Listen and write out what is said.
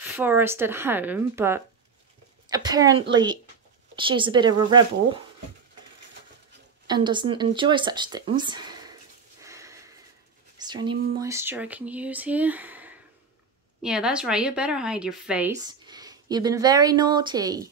Forrest at home, but apparently she's a bit of a rebel and doesn't enjoy such things. Is there any moisture I can use here? Yeah, that's right. You better hide your face. You've been very naughty.